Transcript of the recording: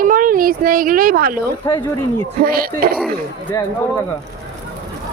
মরি নিস না, এগুলোই ভালো। কোথায় জড়িয়ে নিয়েছি? এই তো এগুলো। দেখ, উপরে দেখা।